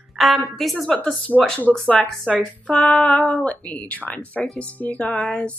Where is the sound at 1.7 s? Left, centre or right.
Centre.